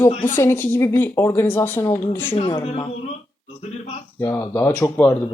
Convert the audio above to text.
Yok, bu seneki gibi bir organizasyon olduğunu düşünmüyorum ben. Ya daha çok vardı.